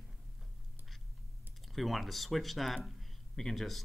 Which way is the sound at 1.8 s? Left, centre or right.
Centre.